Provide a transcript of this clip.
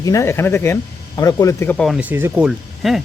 কিনা। এখানে দেখেন আমরা কোলের থেকে পাওয়ার নিচ্ছি, এই যে কোল, হ্যাঁ।